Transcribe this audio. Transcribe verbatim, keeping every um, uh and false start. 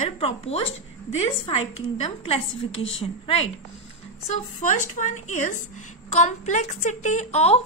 Proposed this five kingdom classification, right? So first one is complexity of.